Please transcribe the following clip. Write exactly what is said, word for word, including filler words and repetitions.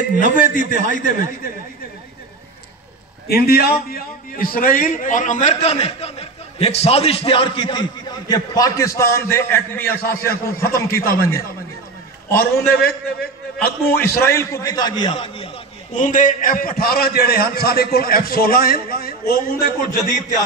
नब्बे की दिहाई दे which India, Israel और अमेरिका ने एक साजिश तैयार की कि पाकिस्तान दे एटमी असासियां को खत्म किया वंजे और उनदे विच अगू इसराइल को किया गया। उनदे एफ अठारह जेड़े हैं, साडे कोल एफ सोलह हैं, वो उनदे कोल जदीद तैयार।